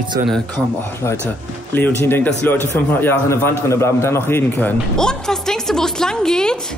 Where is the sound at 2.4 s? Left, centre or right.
Left.